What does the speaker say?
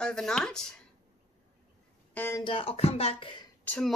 Overnight, and I'll come back tomorrow.